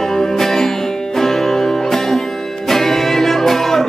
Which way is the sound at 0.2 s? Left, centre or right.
Centre.